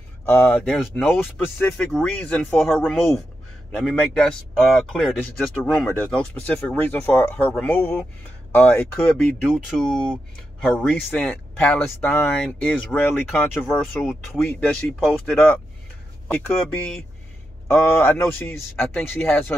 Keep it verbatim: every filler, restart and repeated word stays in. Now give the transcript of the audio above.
Uh, there's no specific reason for her removal. Let me make that uh, clear. This is just a rumor. There's no specific reason for her removal. Uh, it could be due to her recent Palestine-Israeli controversial tweet that she posted up. It could be, uh, I know she's, I think she has her